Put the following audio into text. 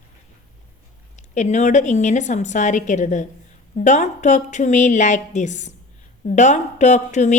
എന്നോട് ഇങ്ങനെ സംസാരിക്കരുത്. Don't talk to me like this. Don't talk to me.